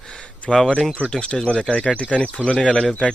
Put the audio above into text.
Flowering fruiting स्टेजमध्ये काही काही ठिकाणी फुलं निघायला लागली, काही.